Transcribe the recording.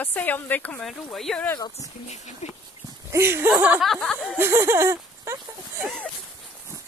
Jag säger om det kommer en rådjur eller något så springer jag förbi.